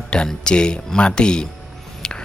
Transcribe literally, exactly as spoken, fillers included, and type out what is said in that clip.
dan C mati.